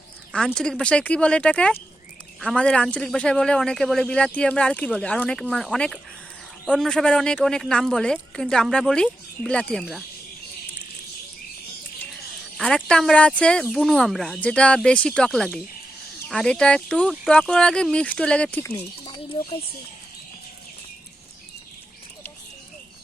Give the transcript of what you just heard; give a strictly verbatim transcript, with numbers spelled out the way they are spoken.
আঞ্চলিক ভাষায় কি বলে এটাকে? আমাদের আঞ্চলিক ভাষায় বলে, অনেকে বলে বিলাতি আমরা, আর কি বলে, আর অনেক অনেক অন্য সবার অনেক অনেক নাম বলে, কিন্তু আমরা বলি বিলাতি আমরা। আর একটা আমরা আছে বুনু আমরা, যেটা বেশি টক লাগে, আর এটা একটু টকও লাগে মিষ্টিও লাগে, ঠিক নেই। বাড়ির লোক আইছে।